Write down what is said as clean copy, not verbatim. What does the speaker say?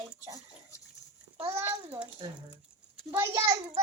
Понравилось. Ага. Бо я.